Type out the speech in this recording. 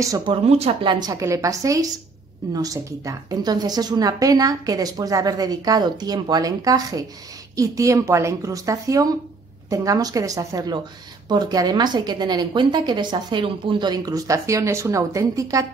Eso, por mucha plancha que le paséis, no se quita. Entonces es una pena que después de haber dedicado tiempo al encaje y tiempo a la incrustación, tengamos que deshacerlo, porque además hay que tener en cuenta que deshacer un punto de incrustación es una auténtica